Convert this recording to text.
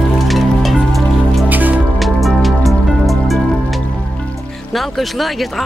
نلکہٕ چھِ لٲگِتھ۔